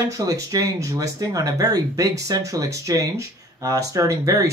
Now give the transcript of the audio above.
Central exchange listing on a very big central exchange starting very